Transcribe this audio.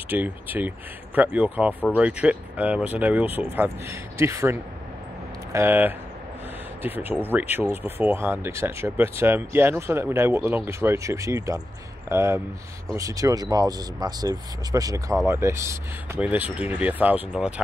Do to prep your car for a road trip. As I know we all sort of have different sort of rituals beforehand, etc. But yeah, and also let me know what the longest road trips you've done. Obviously 200 miles isn't massive, especially in a car like this. I mean, this will do nearly 1,000 on a tank.